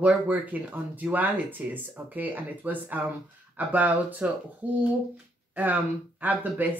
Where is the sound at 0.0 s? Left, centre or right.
Right.